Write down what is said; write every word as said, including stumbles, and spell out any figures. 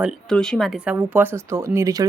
तुळशी मातेचा उपवास असतो, निर्जळ.